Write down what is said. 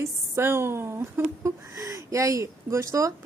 São. E aí, gostou?